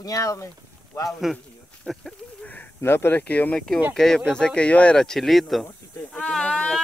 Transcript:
Cuñado, me. Wow. No, pero es que yo me equivoqué, yo pensé que yo era Chilito. No, si es que no.